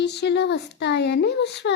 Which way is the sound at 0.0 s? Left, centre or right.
Left.